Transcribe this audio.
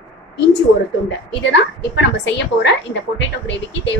இஞ்சி ஒரு துண்டு. இதுதான் இப்போ நம்ம செய்ய போகிற இந்த பொட்டேட்டோ கிரேவிக்கு தேவை.